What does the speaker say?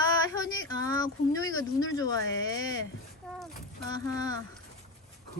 아, 현이, 아, 공룡이가 눈을 좋아해. 아하.